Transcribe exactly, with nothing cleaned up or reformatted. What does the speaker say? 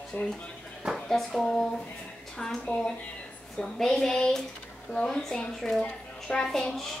Sorry. Duskull, Tympole, Flabebe, Alolan Sandshrew, Trapinch.